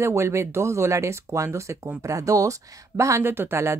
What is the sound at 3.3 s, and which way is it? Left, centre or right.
Speech, right.